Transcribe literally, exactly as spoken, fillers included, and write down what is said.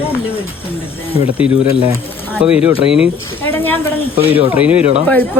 ഇവിടെ തിരൂരല്ലേ? ഇപ്പൊ വരുമോ ട്രെയിന്? ഇപ്പൊ വരുമോ ട്രെയിന്? വരുമോടാ?